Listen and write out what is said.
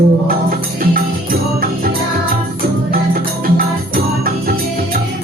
ஓம் ஸ்ரீ யோகிராம் சூரத்குமார் சுவாமியே.